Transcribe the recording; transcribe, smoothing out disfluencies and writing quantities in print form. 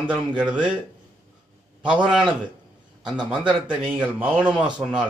மந்திரம்ங்கிறது பவரானது. அந்த மந்திரத்தை நீங்கள் மௌனமாக சொன்னால்.